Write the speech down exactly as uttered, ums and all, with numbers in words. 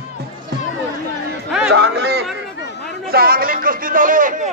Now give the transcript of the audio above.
चांगली चांगली कुस्ती चालू आहे.